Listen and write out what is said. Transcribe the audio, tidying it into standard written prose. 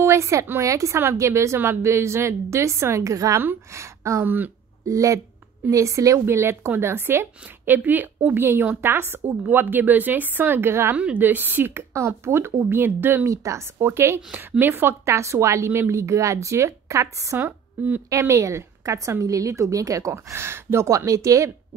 Pou resèt mwen an, kisa m ap gen bezwen? M ap bezwen 200 gram lèt Nestlé oubyen lèt kondanse, epi oubyen yon tas, w ap gen bezwen 100 gram de sik an poud oubyen demi tas, ok? Men fòk tas ou a li menm li gradye 400 ml, 400 mililit oubyen kèlkonk. Donk w ap mete.